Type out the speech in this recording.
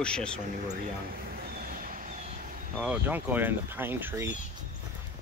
When you were young. Oh, don't go in the pine tree.